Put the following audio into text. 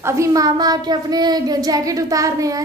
अभी मामा आके अपने जैकेट उतार रहे हैं।